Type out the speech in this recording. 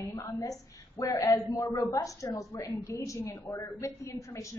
On this, whereas more robust journals were engaging in order with the information.